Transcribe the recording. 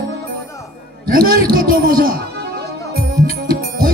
প্রেমের কত মজা।